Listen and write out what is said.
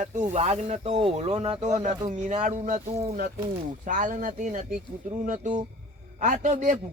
નતું વાઘ નતો, ઓલો નતો, નતું મીનાડું નતું, નતું સાલ નથી, નથી કૂતરું નતું. આ તો બે.